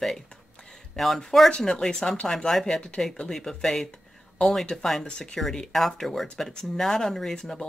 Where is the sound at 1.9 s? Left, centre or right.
Centre.